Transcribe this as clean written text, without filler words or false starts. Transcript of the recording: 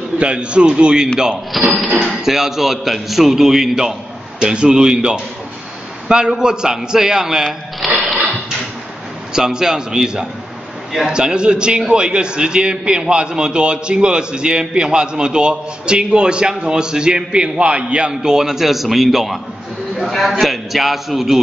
等速度运动，这叫做等速度运动，等速度运动。那如果长这样呢？长这样什么意思啊？长就是经过一个时间变化这么多，经过个时间变化这么多，经过相同的时间变化一样多，那这个什么运动啊？等加速度。